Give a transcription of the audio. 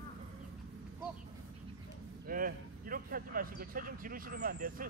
꼭. 네, 이렇게 하지 마시고 체중 뒤로 실으면 안 돼요.